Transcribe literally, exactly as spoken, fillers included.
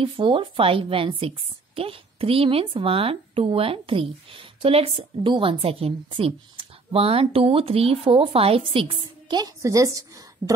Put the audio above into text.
four, five and six. Okay, three means one, two and three. So let's do once again. See, one, two, three, four, five, six. Okay, so just draw.